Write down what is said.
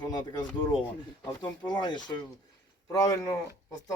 Вона така здорова, а в тому плані, що правильно поставили.